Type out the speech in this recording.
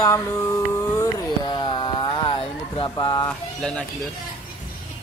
Lur ya, ini berapa bulan lagi, lur?